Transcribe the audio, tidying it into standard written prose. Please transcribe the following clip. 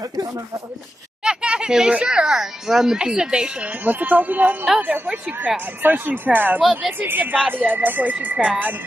On the road. Hey, They sure are. We're on the beach. I said they sure. What's it called again? Oh, they're horseshoe crabs. Horseshoe crab. Well, this is the body of a horseshoe crab.